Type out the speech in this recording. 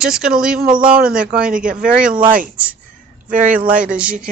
Just going to leave them alone, and they're going to get very light, very light, as you can.